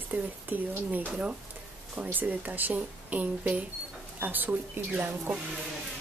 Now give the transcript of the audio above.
Este vestido negro con ese detalle en V azul y blanco.